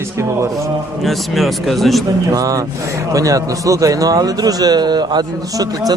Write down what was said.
Говориш? У меня семья русскоязычная. А, понятно. Слухай, ну але, друже, а що ти це?